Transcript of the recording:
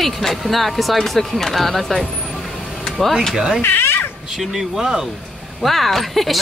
You can open that, because I was looking at that and I was like, what? There you go. It's your new world. Wow.